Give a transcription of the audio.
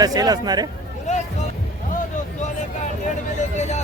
Sale असणार आहे.